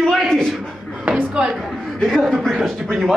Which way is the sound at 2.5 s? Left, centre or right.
Centre.